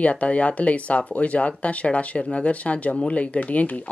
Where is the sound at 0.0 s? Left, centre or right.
Left.